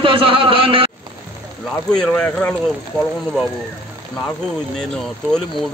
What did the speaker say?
సహా దాన్ని నాకు 20 ఎకరాలు పొలం ఉంది బాబు. నాకు నేను తోలి 3.